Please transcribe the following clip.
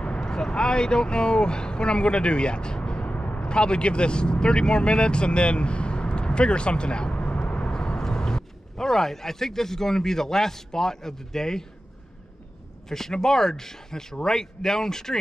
So I don't know what I'm going to do yet. Probably give this 30 more minutes and then figure something out. All right, I think this is going to be the last spot of the day. Fishing a barge that's right downstream.